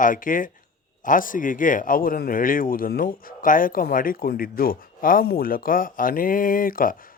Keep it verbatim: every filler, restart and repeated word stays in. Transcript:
ಆಕೆ ಹಾಸಿಗೆಗೆ ಅವರನ್ನು ಎಳೆಯುವುದನ್ನು ಕಾಯಕ ಮಾಡಿಕೊಂಡಿದ್ದು, ಆ ಮೂಲಕ ಅನೇಕ.